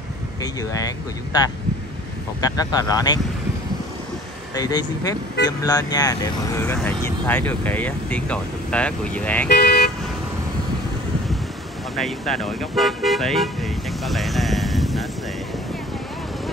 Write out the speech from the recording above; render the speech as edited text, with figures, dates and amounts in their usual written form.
cái dự án của chúng ta một cách rất là rõ nét. Thì Thi xin phép zoom lên nha để mọi người có thể nhìn thấy được cái tiến độ thực tế của dự án. Hôm nay chúng ta đổi góc quay một tí thì chắc có lẽ là nó sẽ.